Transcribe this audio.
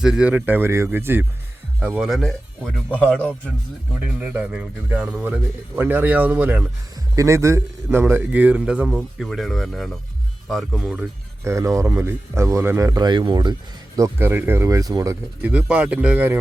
അനുസരിച്ച് റിട്ടേൺ വരികയൊക്കെ ചെയ്യും. അതുപോലെ തന്നെ ഒരുപാട് ഓപ്ഷൻസ് ഇവിടെ ഉണ്ട് കേട്ടോ. നിങ്ങൾക്കിത് കാണുന്ന പോലെ വണ്ടി അറിയാവുന്ന പോലെയാണ്. പിന്നെ ഇത് നമ്മുടെ ഗിയറിന്റെ സംഭവം ഇവിടെയാണ് വരുന്നത് കണ്ടോ. Park mode, normal, അതുപോലെ തന്നെ ഡ്രൈവ് മോഡ്, ഇതൊക്കെ റിവേഴ്സ് മോഡൊക്കെ. ഇത് പാട്ടിന്റെ കാര്യങ്ങൾ.